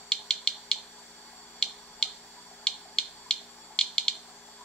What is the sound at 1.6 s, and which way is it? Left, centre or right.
Finger snapping, centre.